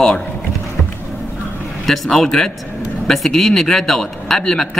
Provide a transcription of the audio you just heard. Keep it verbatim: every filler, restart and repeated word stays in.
R، ترسم أول grid، بس الجديد ان ال grid دوت قبل ما.